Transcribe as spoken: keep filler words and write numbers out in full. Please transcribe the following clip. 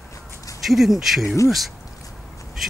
She didn't choose. She